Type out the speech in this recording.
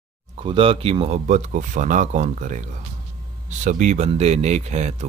खुदा की मोहब्बत को फना कौन करेगा, सभी बंदे नेक हैं तो।